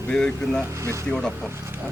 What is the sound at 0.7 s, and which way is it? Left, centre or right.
Speech, right.